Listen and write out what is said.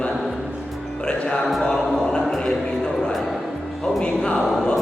ประชากรของนักเรียนมีเท่าไหร่เขามีค่าหัว